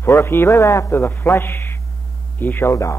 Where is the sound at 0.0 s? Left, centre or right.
Left.